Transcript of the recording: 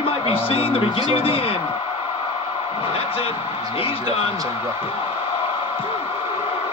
Might be seeing the beginning of the end. That's it. He's done. Chain grapple.